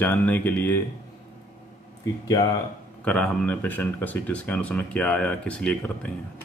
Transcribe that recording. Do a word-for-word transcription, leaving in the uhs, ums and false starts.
जानने के लिए कि क्या करा हमने पेशेंट का सीटी स्कैन, उसमें क्या आया, किस लिए करते हैं।